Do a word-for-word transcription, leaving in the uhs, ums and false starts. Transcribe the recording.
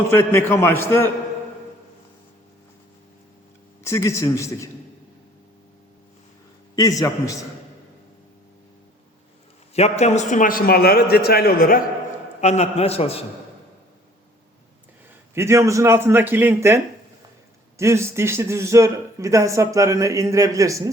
Kontrol etmek amaçlı çizgi çizmiştik. İz yapmıştık. Yaptığımız tüm aşamaları detaylı olarak anlatmaya çalışayım. Videomuzun altındaki linkten düz dişli difüzör vida hesaplarını indirebilirsiniz.